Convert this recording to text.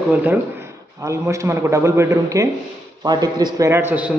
వెళ్తారు. ఆల్మోస్ట్ మనకు double బెడ్రూమ్కే 43 square yards వస్తుంది.